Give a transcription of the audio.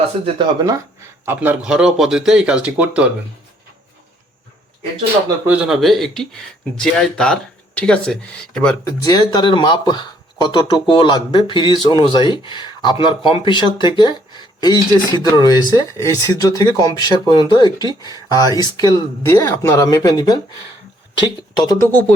কাছে যেতে হবে না, আপনার ঘরোয়া পদ্ধতিতে এই কাজটি করতে পারবেন। এর জন্য আপনার প্রয়োজন হবে একটি জিআই তার, ঠিক আছে। এবার জিআই তারের মাপ কতটুকু লাগবে ফ্রিজ অনুযায়ী আপনার কম্প্রেসার থেকে এই যে ছিদ্র রয়েছে এই ছিদ্র থেকে কম্প্রেসার পর্যন্ত একটি স্কেল দিয়ে আপনারা মেপে নেবেন, ঠিক ততটুকু।